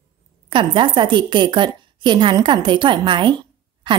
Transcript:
Cảm giác da thịt kề cận khiến hắn cảm thấy thoải mái. Hắn.